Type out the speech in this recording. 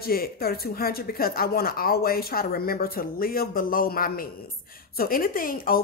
3,200 because I want to always try to remember to live below my means. So anything over